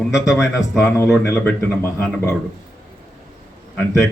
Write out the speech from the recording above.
ఉన్నతమైన స్థానంలో నిలబెట్టిన మహానుభావుడు. అంతే.